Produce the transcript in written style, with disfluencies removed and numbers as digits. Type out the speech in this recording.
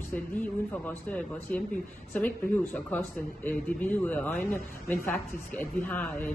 Lige uden for vores dør i vores hjemby, som ikke behøver at koste det hvide ud af øjnene, men faktisk at vi har.